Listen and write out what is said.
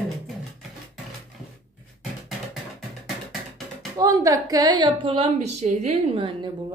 Evet. 10 dakikaya yapılan bir şey değil mi anne bu?